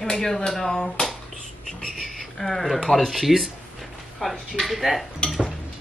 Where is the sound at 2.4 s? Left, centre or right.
Centre.